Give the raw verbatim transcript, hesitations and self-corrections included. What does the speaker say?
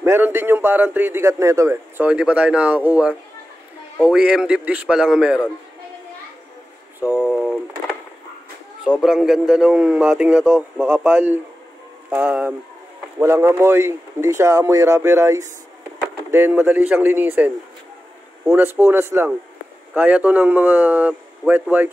Meron din yung parang three D cut nito eh. So hindi pa tayo nakakakuha. O E M deep dish pa lang ang meron. So sobrang ganda ng matting na to. Makapal. Um, walang amoy. Hindi siya amoy rubberized. Then madali siyang linisin. Punas-punas lang. Kaya to ng mga wet wipes.